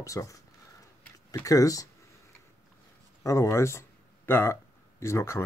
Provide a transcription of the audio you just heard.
Off, because otherwise that is not coming.